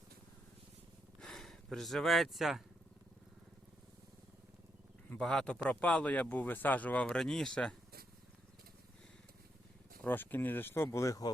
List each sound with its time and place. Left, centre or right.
1.2 s speech: centre
5.2 s speech: centre
7.1 s speech: centre
10.0 s speech: left
10.8 s speech: left